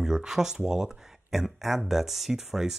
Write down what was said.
Your Trust Wallet and add that seed phrase.